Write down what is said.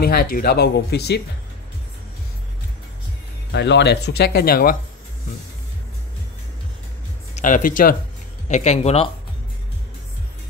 22 triệu đã bao gồm phí ship. Rồi, loa đẹp xuất sắc hết nha các bác. Đây là phía trên, đây canh của nó.